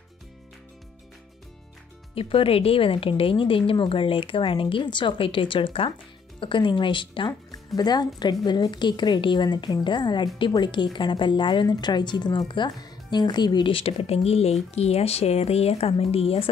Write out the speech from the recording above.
ഇപ്പോൾ റെഡി ആയി വന്നിട്ടുണ്ട്. ഇനി ഇതിന്റെ മുകളിലേക്ക് വേണമെങ്കിൽ ചോക്ലേറ്റ് വെച്ച് കൊടുക്കാം, ഒക്കെ നിങ്ങളെ ഇഷ്ടം. അപ്പോൾ ഇതാ red velvet cake ready ആയി വന്നിട്ടുണ്ട്. നല്ല അടിപൊളി കേക്കാണ്. അപ്പോൾ എല്ലാവരും ഒന്ന് ട്രൈ ചെയ്ത് നോക്കുക. നിങ്ങൾക്ക് ഈ വീഡിയോ ഇഷ്ടപ്പെട്ടെങ്കിൽ ലൈക്ക് ചെയ്യുക, ഷെയർ ചെയ്യുക, കമൻറ്റ് ചെയ്യുക.